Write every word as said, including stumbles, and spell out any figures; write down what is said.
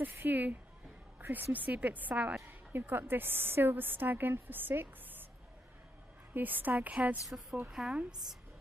A few Christmassy bits out. You've got this silver stag in for six, these stag heads for four pounds.